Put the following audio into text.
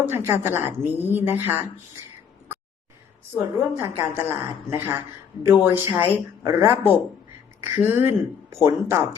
ทางการตลาดนี้นะคะ ส่วนร่วมทางการตลาดนะคะ โดยใช้ระบบคืนผลตอบ